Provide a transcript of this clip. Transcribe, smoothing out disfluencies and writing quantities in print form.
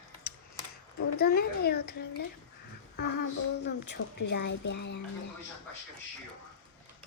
Burada nereye oturabilirim? Aha, buldum. Çok güzel bir yer hem de. Yapılacak başka bir şey yok.